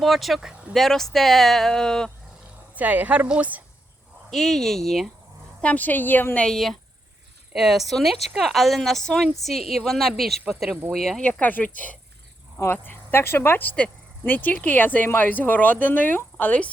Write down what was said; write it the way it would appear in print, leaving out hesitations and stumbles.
Бочок, де росте цей гарбуз, і її. Там ще є в неї суничка, але на сонці, і вона більш потребує, як кажуть. От. Так що, бачите, не тільки я займаюся городиною, але й